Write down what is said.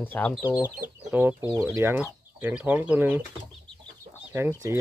สามตัว ตัวผู้เหลือง เหลืองทองตัวหนึ่ง แข้งสี